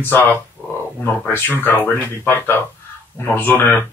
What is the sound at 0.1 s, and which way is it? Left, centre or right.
A man's voice, left.